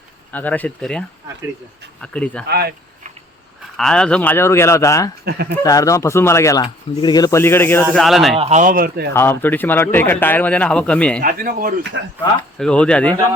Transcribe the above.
हा करा शेतकरी हा. आकडीचा. आकडीचा. हा जो माझ्यावर गेला होता तर अर्धा फसून मला गेला. मी तिकडे गेलो, पलीकडे गेलो, तिकडे आला नाही. हवा भरतोय. हा, थोडीशी मला वाटतं एका टायरमध्ये ना हवा कमी आहे. सगळं होऊ दे आधी.